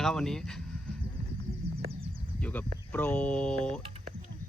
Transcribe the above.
ครับวันนี้ อยู่กับโปร